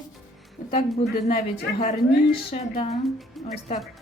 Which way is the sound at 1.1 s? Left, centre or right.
Left.